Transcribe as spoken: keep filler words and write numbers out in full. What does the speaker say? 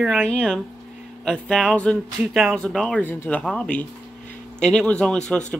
Here I am, a thousand, two thousand dollars into the hobby, and it was only supposed to